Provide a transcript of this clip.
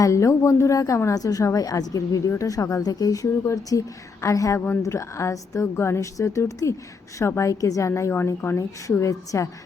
Hello বন্ধুরা, কেমন আছো সবাই? আজকের ভিডিওটা সকাল থেকেই শুরু করছি। আর হ্যাঁ বন্ধুরা, আজ তো গণেশ চতুর্থী, সবাইকে জানাই অনেক অনেক শুভেচ্ছা।